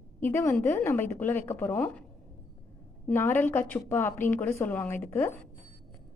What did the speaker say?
இதை வந்து நம்ம இதுக்குள்ளே வைக்க போகிறோம். நாரல் கச்சுப்பா அப்படின்னு கூட சொல்லுவாங்க இதுக்கு.